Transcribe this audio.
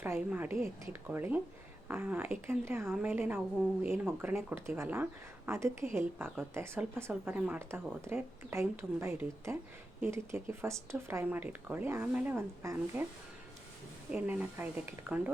Fry ಮಾಡಿ ಎತ್ತಿಟ್ಕೊಳ್ಳಿ. ಏಕೆಂದರೆ ಆಮೇಲೆ ನಾವು ಏನು ಒಗ್ಗರಣೆ ಕೊಡ್ತೀವಲ್ಲ, ಅದಕ್ಕೆ ಹೆಲ್ಪ್ ಆಗುತ್ತೆ. ಸ್ವಲ್ಪ ಸ್ವಲ್ಪನೇ ಮಾಡ್ತಾ ಹೋದರೆ ಟೈಮ್ ತುಂಬ ಹಿಡಿಯುತ್ತೆ. ಈ ರೀತಿಯಾಗಿ ಫಸ್ಟು ಫ್ರೈ ಮಾಡಿ ಇಟ್ಕೊಳ್ಳಿ. ಆಮೇಲೆ ಒಂದು ಪ್ಯಾನ್ಗೆ ಎಣ್ಣೆನ ಕಾಯ್ದಕ್ಕೆ ಇಟ್ಕೊಂಡು.